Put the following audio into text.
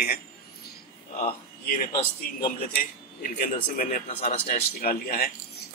हैं। ये मेरे पास 3 गमले थे, इनके अंदर से मैंने अपना सारा स्टैश निकाल लिया है।